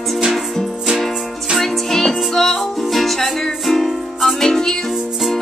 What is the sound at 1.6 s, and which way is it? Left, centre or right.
Music, centre.